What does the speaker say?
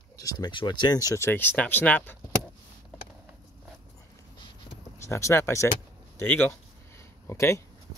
Just to make sure it's in, should say snap, snap. Snap, snap, I said. There you go. Okay.